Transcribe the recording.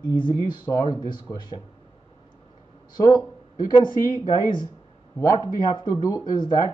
Easily solve this question. So you can see guys, what we have to do is that